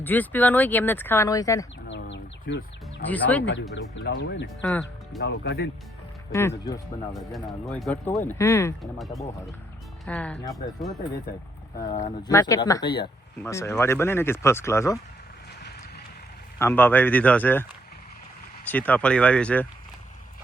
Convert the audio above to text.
Juice પીવાનું હોય કે એમને જ ખાવાનું હોય છે ને? જ્યુસ. જ્યુસ હોય જ ને? કાઢવી પડે, ઉપર લાળો હોય ને, લાળો કાઢીને પછી એનો જ્યુસ બનાવે. જેના લોહી ઘટતું હોય ને એના માટે બહુ સારું. અહીંયા આપણે સુરતે વેચાય આનું જ્યુસ. માર્કેટમાં. તૈયાર મસ્ત વાડી બને ને કે ફર્સ્ટ ક્લાસ હો. આંબા વાવી દીધા છે, સીતાફળી વાવી છે.